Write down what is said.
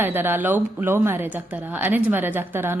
ಇದ್ದಾರಾ, love marriage ಆಗ್ತಾರಾ, arrange marriage ಆಗ್ತಾರಾ?